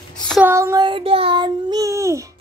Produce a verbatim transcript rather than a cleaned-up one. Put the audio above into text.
Stronger than me.